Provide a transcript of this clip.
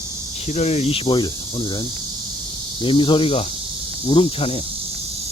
7월 25일 오늘은 매미소리가 우렁차네요.